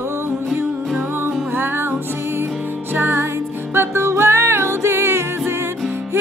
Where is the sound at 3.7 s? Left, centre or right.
Right.